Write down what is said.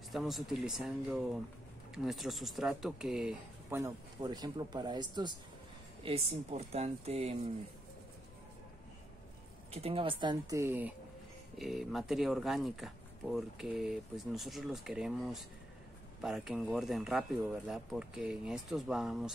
Estamos utilizando nuestro sustrato que, bueno, por ejemplo, para estos es importante que tenga bastante materia orgánica, porque pues nosotros los queremos para que engorden rápido, ¿verdad? Porque en estos vamos